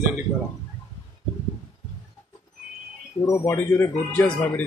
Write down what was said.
ডিজাইনটি করা, পুরো বডি জুড়ে গর্জিয়াস ভাবে।